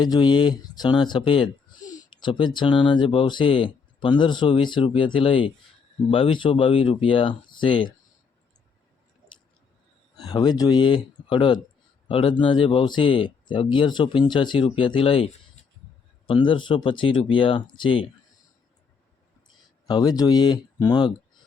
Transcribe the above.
જોઈએ ચણા સફેદ. સફેદ ચણાના જે ભાવ છે 1520 રૂપિયાથી લઈ 2222 રૂપિયા છે. હવે જોઈએ અડદ. અડદના જે ભાવ છે તે 1185 રૂપિયાથી લઈ 1525 રૂપિયા છે. હવે જોઈએ મગ.